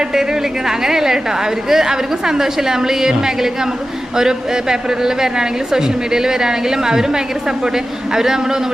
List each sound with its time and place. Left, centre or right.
0.9 s a woman's voice: centre